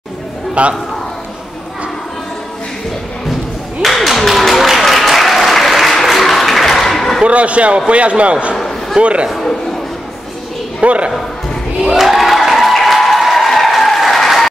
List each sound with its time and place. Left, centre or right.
0.6 s a man's voice: right
3.8 s applause: centre
7.2 s a man's voice: right
8.5 s a sound: centre
9.0 s a man's voice: right
10.8 s speech: right
11.8 s applause: centre